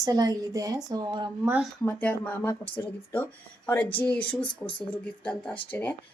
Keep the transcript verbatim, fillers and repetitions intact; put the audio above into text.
ಎಲ್ಲ ಇಲ್ಲಿದೆ. ಸೊ ಅವ್ರ ಅಮ್ಮ ಮತ್ತು ಅವ್ರ ಮಾಮ ಕೊಡ್ಸಿರೋ ಗಿಫ್ಟು, ಅವ್ರ ಅಜ್ಜಿ ಶೂಸ್ ಕೊಡ್ಸಿದ್ರು ಗಿಫ್ಟ್ ಅಂತ ಅಷ್ಟೇ.